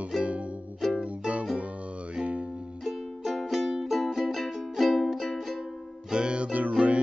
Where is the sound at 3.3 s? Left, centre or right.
Centre.